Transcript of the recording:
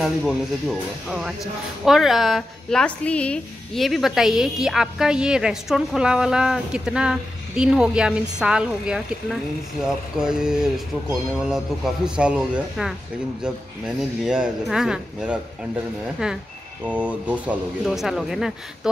अली बोलने से भी होगा। ओ अच्छा। और लास्टली ये भी बताइए कि आपका ये रेस्टोरेंट खोला वाला कितना दिन हो गया, मीन्स साल हो गया कितना? मीन्स आपका ये रेस्टोरेंट खोलने वाला तो काफ़ी साल हो गया। हाँ। लेकिन जब मैंने लिया है, जब से मेरा अंडर में है, तो 2 साल हो गया। 2 साल हो गए ना। तो।